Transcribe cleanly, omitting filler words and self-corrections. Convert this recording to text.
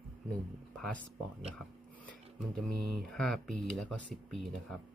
1พาสปอร์ตนะครับ มันจะมี 5 ปีแล้วก็ 10 ปีนะครับ